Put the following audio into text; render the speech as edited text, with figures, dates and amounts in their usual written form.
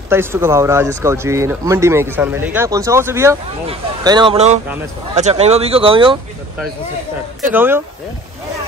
2700 का भाव रहा जिसका उज्जैन मंडी में किसान में लेकर। कौन सा गाँव से भैया? कहीं नाम अपना? रामेश्वर। अच्छा, कहीं भाभी को गाँव यो? 2770। गाँव यो?